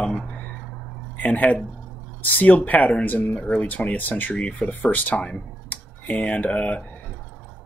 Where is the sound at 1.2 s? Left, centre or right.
Left.